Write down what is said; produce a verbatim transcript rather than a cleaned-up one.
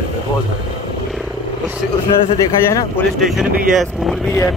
बहुत सारे। उस उस नज़र से देखा जाए ना, पुलिस स्टेशन भी है, स्कूल भी है।